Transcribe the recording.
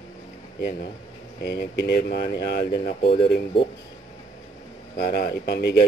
Ayan, no? Ayan yung pinirma ni Alden na coloring books para ipamigay.